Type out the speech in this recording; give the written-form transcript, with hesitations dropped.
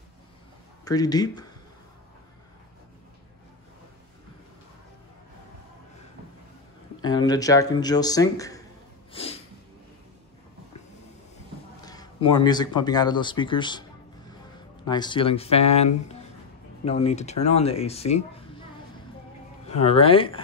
Pretty deep. And a Jack and Jill sink. More music pumping out of those speakers. Nice ceiling fan. No need to turn on the AC. All right.